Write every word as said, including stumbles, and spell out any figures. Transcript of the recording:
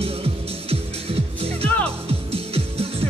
Stop!